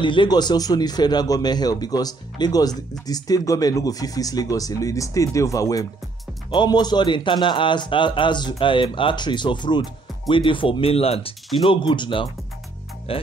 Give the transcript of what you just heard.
Lagos also need federal government help because Lagos, the state government no go fit fix Lagos alone. The state dey overwhelmed. Almost all the internal arteries of road wey dey for mainland, e no good now.